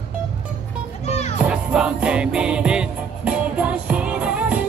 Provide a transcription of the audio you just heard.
Just don't take me.